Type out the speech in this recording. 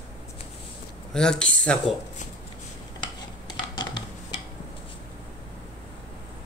これが喫茶子。